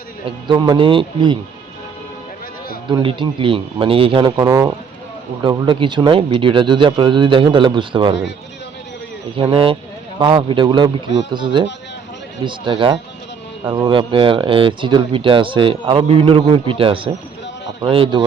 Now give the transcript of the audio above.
একদম মানে ক্লিন, একদম লিটিং ক্লিন, মানে এখানে কোনো উল্টা ফুলটা কিছু নাই। ভিডিওটা যদি আপনারা যদি দেখেন তাহলে বুঝতে পারবেন। এখানে বাবা পিঠাগুলো বিক্রি করতেছে যে 20 টাকা। তারপরে আপনার চিতল পিঠা আছে, আরও বিভিন্ন রকমের পিঠা আছে। আপনারা এই দোকান।